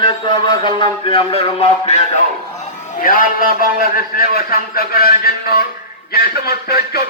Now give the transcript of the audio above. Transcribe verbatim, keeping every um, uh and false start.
তওবা করলাম, তুমি আমরা মাফ করে দাও। ইয়া আল্লাহ, বাংলাদেশে অশান্ত করার জন্য যে সমস্ত।